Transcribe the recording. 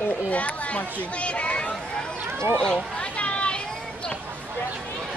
Uh-oh, Marcy. Uh-oh.